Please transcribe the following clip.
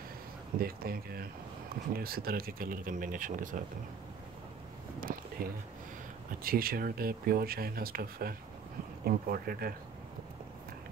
देखते हैं क्या है। ये उसी तरह के कलर कम्बिनेशन के साथ है, ठीक है। अच्छी शर्ट है, pure China stuff है, इम्पोर्टेड है।